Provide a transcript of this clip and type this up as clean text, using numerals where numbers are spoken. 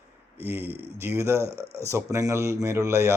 ഈ ജീവിത സ്വപ്നങ്ങളിൽ മേലുള്ള.